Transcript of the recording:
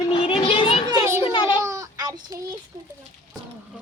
మీరేం చేసుకున్నారు? అరిసెలు చేసుకుంటున్నాం.